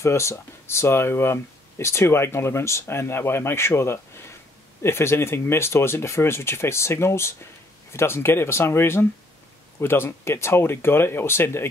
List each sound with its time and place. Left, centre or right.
0.0 s speech: left